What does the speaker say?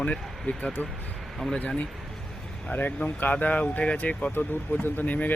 বিখ্যাত আমরা জানি। আর একদম কাদা উঠে গেছে, কত দূর পর্যন্ত নেমে গেছে।